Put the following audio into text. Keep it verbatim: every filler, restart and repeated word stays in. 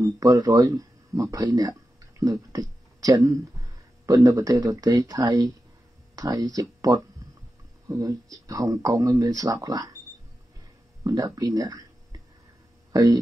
ប្រាំពីររយម្ភៃនាក់នៅប្រទេសចិន ប៉ុន្តែនៅប្រទេសដទៃ ថៃ ថៃ ជប៉ុន ហុងកុង មានស្លាប់ខ្លះ ម្នាក់ពីរនាក់ហើយ។